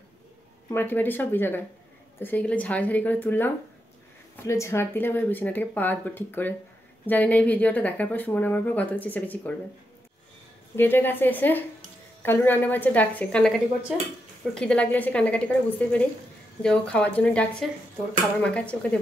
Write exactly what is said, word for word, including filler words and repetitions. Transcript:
মাটি মাটি সব বিছানায়, তো সেইগুলো ঝাড়ঝাড়ি করে তুললাম, তুলে ঝাঁট দিলাম, আমি বিছানাটাকে পাতবো ঠিক করে। জানি না এই ভিডিওটা দেখার পর সুমন আমার উপর কত চেঁচামেচি করবে। গেটের কাছে এসে কালু রান্না বাচ্চা ডাকছে, কান্নাকাটি করছে। ওর খিদে লাগলে এসে কান্নাকাটি করে, বুঝতে পারি যে ও খাওয়ার জন্য ডাকছে, তো ওর খাবার মাখাচ্ছে, ওকে দেবো।